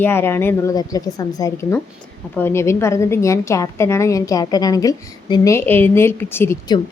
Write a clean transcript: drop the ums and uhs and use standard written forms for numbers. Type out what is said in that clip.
ആരാണ് എന്നുള്ള തരത്തിലൊക്കെ സംസാരിക്കുന്നു. അപ്പോൾ നെവിൻ പറയുന്നുണ്ട്, ഞാൻ ക്യാപ്റ്റനാണ്, ഞാൻ ക്യാപ്റ്റനാണെങ്കിൽ നിന്നെ എഴുന്നേൽപ്പിച്ചിരിക്കും.